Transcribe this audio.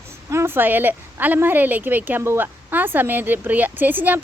ആ ഫയൽ അലമാരയിലേക്ക് വെക്കാൻ പോവുക. ആ സമയം പ്രിയ, ചേച്ചി ഞാൻ